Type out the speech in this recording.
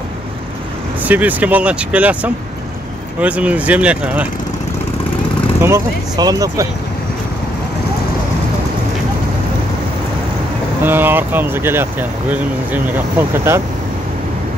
Sibirskiy moldan chiqib kelyapsam, o'zimizning zemlyaklar mana. To'maqul, salom deb qo'y. Mana orqamizda kelyapti yana o'zimizning zemlyaklar qo'l ko'tarib.